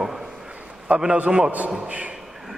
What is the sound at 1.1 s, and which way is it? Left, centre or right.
Speech, right.